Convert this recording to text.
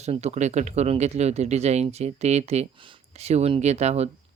तुकडे कट करून घेतले होते डिझाईनचे, ते येथे शिवून घेत आहोत.